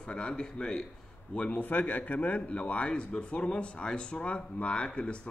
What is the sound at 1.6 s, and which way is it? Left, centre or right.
Speech, left.